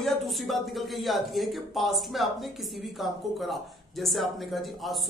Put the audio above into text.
या दूसरी बात निकल के ये आती है कि पास्ट में आपने किसी भी काम को करा, जैसे आपने कहा जी आज।